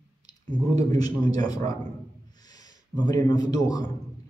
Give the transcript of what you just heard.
Грудобрюшную диафрагму. Во время вдоха.